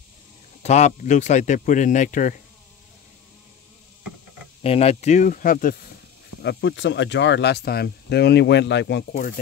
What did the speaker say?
Top looks like they're putting nectar. And I do have the, I put a jar last time. They only went like 1/4.